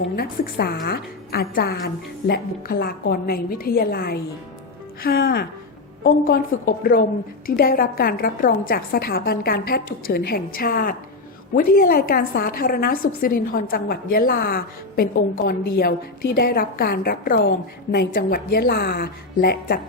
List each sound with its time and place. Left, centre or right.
0.2 s a woman's voice: left